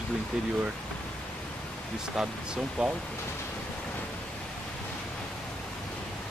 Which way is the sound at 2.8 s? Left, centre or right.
Centre.